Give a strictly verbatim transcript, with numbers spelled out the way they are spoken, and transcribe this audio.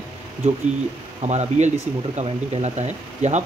जो कि हमारा B L D C motor का वाइंडिंग कहलाता है। यहाँ।